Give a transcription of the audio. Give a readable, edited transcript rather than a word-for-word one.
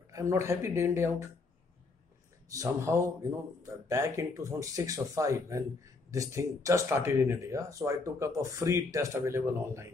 But I'm not happy day in, day out. Somehow, back in 2006 or 5, when this thing just started in India, so I took up a free test available online.